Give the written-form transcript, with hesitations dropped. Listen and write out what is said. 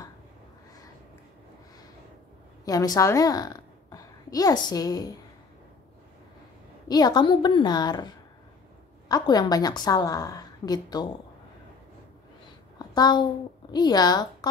Ya misalnya, iya sih, iya kamu benar, aku yang banyak salah gitu. Atau iya,